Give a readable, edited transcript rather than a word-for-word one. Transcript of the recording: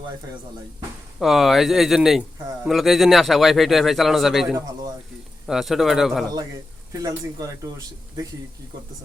Wifi চালাই। ও, এই জন্যেই। হ্যাঁ। মূলত এই জন্যই আসা, ওয়াইফাই টোয়াইফাই চালানো যাবে এই জন্য। ভালো আর কি। ছোট ভাইটাও ভালো। লাগে ফ্রিল্যান্সিং করে, একটু দেখি কি করতেছে।